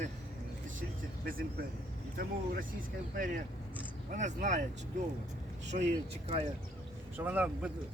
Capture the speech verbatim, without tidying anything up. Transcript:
Тисячоліття без імперії. І тому Російська імперія, вона знає чудово, що її чекає, що вона.